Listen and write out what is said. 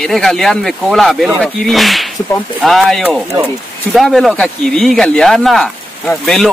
Deh kalian beko lah, belok ka kiri. Simpang ampek. Ayo. Sudah belok ka kiri kalian lah. Belok.